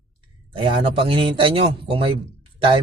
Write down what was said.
Kaya ano pang hinihintay nyo? Kung may time.